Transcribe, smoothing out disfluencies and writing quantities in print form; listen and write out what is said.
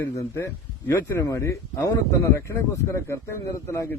ಸೇರಿದಂತೆ ಯೋಚನೆ ಮಾಡಿ, ಅವನು ತನ್ನ ರಕ್ಷಣೆಗೋಸ್ಕರ ಕರ್ತವ್ಯ ನಿರತನಾಗಿ.